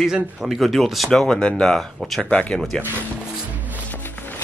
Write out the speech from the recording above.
Season. Let me go deal with the snow and then we'll check back in with you.